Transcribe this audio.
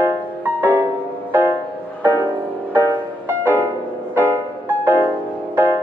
(no speech)